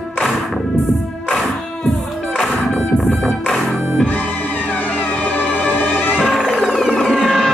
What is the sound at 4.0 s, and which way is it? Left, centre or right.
Music, left.